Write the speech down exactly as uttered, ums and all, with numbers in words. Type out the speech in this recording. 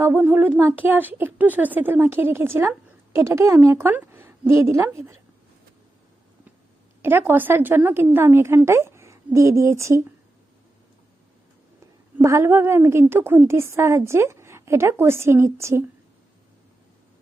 লবণ হলুদ মাখিয়ে আর একটু সর্ষে তেল মাখিয়ে রেখেছিলাম, এটাকেই আমি এখন দিয়ে দিলাম। এবার এটা কষার জন্য কিন্তু আমি এখানটায় দিয়ে দিয়েছি। ভালোভাবে আমি কিন্তু খুন্তির সাহায্যে এটা কষিয়ে নিচ্ছি।